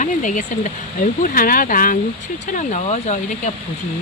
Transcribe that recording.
하면 되겠습니다. 얼굴 하나당 6, 7천원 나오죠. 이렇게.